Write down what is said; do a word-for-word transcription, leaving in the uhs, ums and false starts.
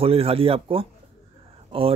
खोल के दिखा दिया आपको। और।